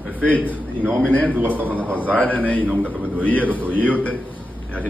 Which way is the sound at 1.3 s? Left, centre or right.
Right.